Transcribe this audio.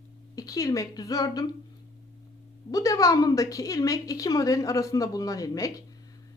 2 ilmek düz ördüm. Bu devamındaki ilmek iki modelin arasında bulunan ilmek.